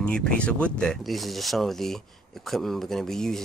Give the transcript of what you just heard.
New piece of wood there. These are just some of the equipment we're going to be using.